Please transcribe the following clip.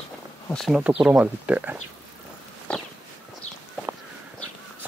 橋のところまで行って。